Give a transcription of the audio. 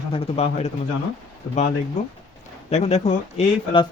থাকলে তো বা হয়, এটা তোমরা জানো, তো বা লিখবো। এখন দেখো, এ প্লাস।